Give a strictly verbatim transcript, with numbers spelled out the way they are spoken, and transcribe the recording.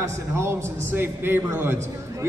In homes and safe neighborhoods. We